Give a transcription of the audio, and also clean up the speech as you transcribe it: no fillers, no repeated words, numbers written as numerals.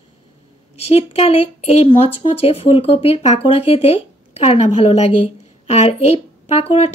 শীতকালে এই মচমচে ফুলকপির পাকোড়া খেতে কার না ভালো লাগে। আর এই পাকোড়াটা